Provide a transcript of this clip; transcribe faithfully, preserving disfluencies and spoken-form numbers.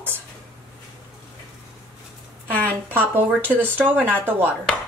And pop over to the stove and add the water.